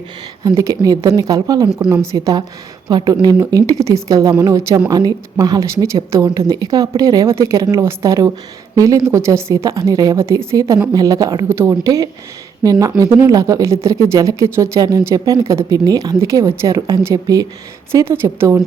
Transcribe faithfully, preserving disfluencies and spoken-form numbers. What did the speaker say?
అందుకే మీ ఇద్దరిని కలపాలనుకున్నాం సీత, పాటు నిన్ను ఇంటికి తీసుకెళ్దామని వచ్చాము అని మహాలక్ష్మి చెప్తూ ఉంటుంది. ఇక అప్పుడే రేవతి కిరణ్లు వస్తారు. వీళ్ళెందుకు వచ్చారు సీత అని రేవతి సీతను మెల్లగా అడుగుతూ ఉంటే, నిన్న మిథునులాగా వీళ్ళిద్దరికి జలకిచ్చొచ్చానని చెప్పాను కదా పిన్ని, అందుకే వచ్చారు అని చెప్పి సీత చెప్తూ ఉంటుంది.